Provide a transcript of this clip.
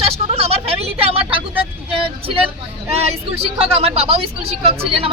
বিশ্বাস করুন, আমার ফ্যামিলিতে আমার ঠাকুরদা ছিলেন স্কুল শিক্ষক, আমার বাবাও স্কুল শিক্ষক ছিলেন। আমার।